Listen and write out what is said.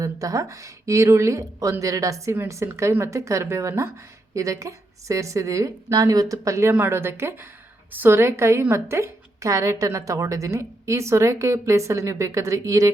ಅಂತಹ ಈರುಳ್ಳಿ, ಒಂದೆರಡು ಹಸಿಮೆಣಸಿನ್ಕಾಯಿ ಮತ್ತು ಕರಿಬೇವನ್ನು ಇದಕ್ಕೆ ಸೇರಿಸಿದ್ದೀವಿ. ನಾನಿವತ್ತು ಪಲ್ಯ ಮಾಡೋದಕ್ಕೆ ಸೋರೆಕಾಯಿ ಮತ್ತು ಕ್ಯಾರೆಟನ್ನು ತೊಗೊಂಡಿದ್ದೀನಿ. ಈ ಸೋರೆಕಾಯಿ ಪ್ಲೇಸಲ್ಲಿ ನೀವು ಬೇಕಾದರೆ.